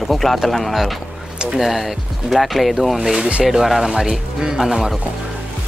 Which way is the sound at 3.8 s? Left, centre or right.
Centre.